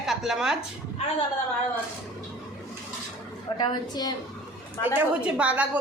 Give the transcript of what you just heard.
কাতলা মাছ। ওটা হচ্ছে, এটা হচ্ছে বাঁধাকপি।